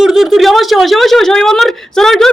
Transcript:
Dur dur dur, yavaş yavaş yavaş yavaş, hayvanlar zarar.